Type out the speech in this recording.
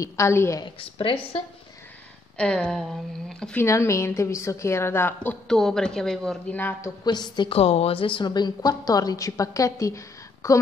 AliExpress. Finalmente, visto che era da ottobre che avevo ordinato queste cose, sono ben 14 pacchetti. Come